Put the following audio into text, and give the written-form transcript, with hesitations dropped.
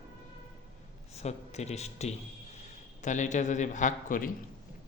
36টি। তাহলে এটা যদি ভাগ করি।